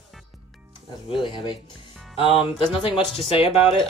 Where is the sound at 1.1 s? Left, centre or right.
Centre.